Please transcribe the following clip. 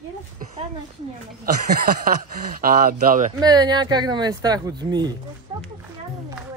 А, да бе. Мене няма как да ме е страх от змии. Защо постоянно ме?